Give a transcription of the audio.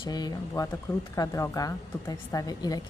Była to krótka droga. Tutaj wstawię, ile